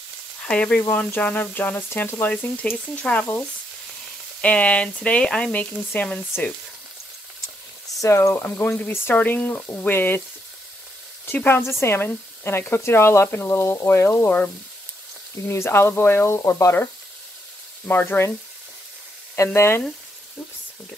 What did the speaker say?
Hi everyone, Jonna of Jonna's Tantalizing Tastes and Travels, and today I'm making salmon soup. So I'm going to be starting with 2 pounds of salmon, and I cooked it all up in a little oil, or you can use olive oil or butter, margarine, and then, oops, we'll get